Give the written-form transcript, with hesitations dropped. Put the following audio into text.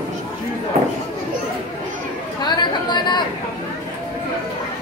Connor, come line up.